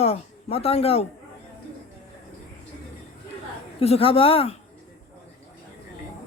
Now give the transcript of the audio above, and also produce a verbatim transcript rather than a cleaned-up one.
মাতাঙ্গাও। কিছু খাবা?